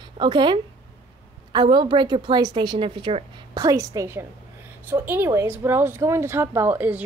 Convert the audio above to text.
Okay? I will break your PlayStation if it's your PlayStation. So anyways, what I was going to talk about is